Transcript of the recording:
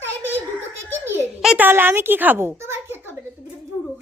তাই আমি এই দুটো কেকই নিয়ে নিই। এই তাহলে আমি কি খাবো? তোমার খেতে হবে না, তুমি তো বুড়ো।